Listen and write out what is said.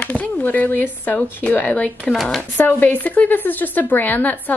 Packaging literally is so cute. I like cannot. So basically this is just a brand that sells